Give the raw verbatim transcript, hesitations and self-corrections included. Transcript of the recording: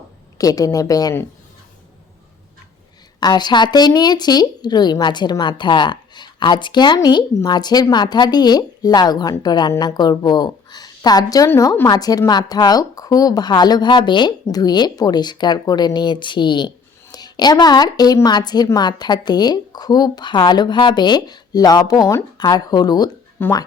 কেটে নেবেন। আর সাথেই নিয়েছি রুই মাছের মাথা। আজকে আমি মাছের মাথা দিয়ে লাউ ঘন্ট রান্না করব। তার জন্য মাছের মাথাও খুব ভালোভাবে ধুয়ে পরিষ্কার করে নিয়েছি। এবার এই মাছের মাথাতে খুব ভালোভাবে লবণ আর হলুদ।